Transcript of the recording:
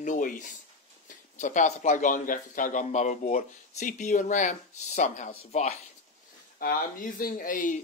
Noise. So power supply gone, graphics card gone, motherboard, CPU and RAM somehow survived. I'm using a